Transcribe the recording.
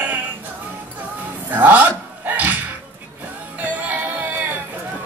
あ。